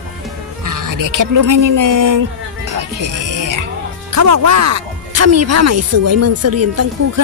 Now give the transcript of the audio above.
เดี๋ยวแคปรูปให้นิดนึงโอเค เขาบอกว่าถ้ามีผ้าไหมสวยเมืองสุรินทร์ต้องคู่เครื่อง